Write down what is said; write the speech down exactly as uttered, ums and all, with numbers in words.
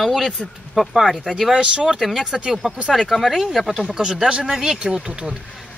На улице парит. Одеваешь шорты. Меня, кстати, покусали комары, я потом покажу. Даже на веке вот тут вот.